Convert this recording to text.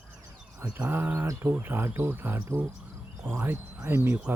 สาธุสาธุสาธุขอให้มีความ